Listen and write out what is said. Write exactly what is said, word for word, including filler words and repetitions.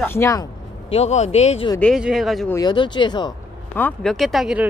그냥 여거 네 주, 네 주 해가지고 여덟 주에서 어? 몇 개 따기를.